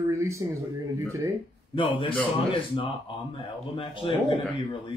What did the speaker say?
Releasing is what you're going to do today? No, this song is not on the album, actually. I'm going to be releasing.